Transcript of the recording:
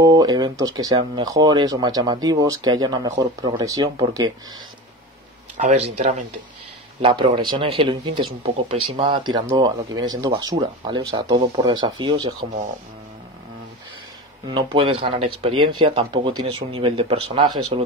Eventos que sean mejores o más llamativos, que haya una mejor progresión, porque, a ver, sinceramente, la progresión en Halo Infinite es un poco pésima, tirando a lo que viene siendo basura, ¿vale? O sea, todo por desafíos, es como no puedes ganar experiencia, tampoco tienes un nivel de personaje, solo